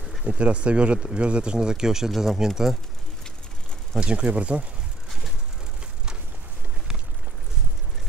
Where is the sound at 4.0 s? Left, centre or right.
Right.